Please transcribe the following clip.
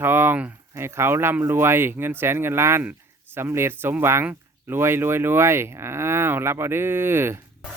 ทอง ให้เขาร่ำรวยเงินแสนเงินล้านสำเร็จสมหวัง รวยรวยรวยอ้าวรับเอาเด้อ.